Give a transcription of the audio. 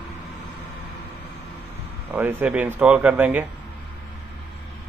और इसे भी इंस्टॉल कर देंगे।